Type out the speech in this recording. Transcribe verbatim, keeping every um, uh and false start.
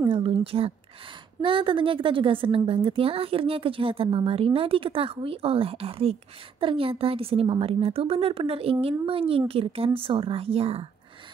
Ngelunjak. Nah, tentunya kita juga seneng banget ya akhirnya kejahatan Mama Rina diketahui oleh Erik. Ternyata di sini Mama Rina tuh benar-benar ingin menyingkirkan Soraya.